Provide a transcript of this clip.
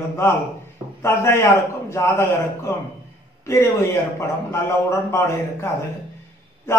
இருந்தால் தந்தையாருக்கும் ஜாதகருக்கும் பிரிவு ஏற்படும், நல்ல உடன்பாடு இருக்காது.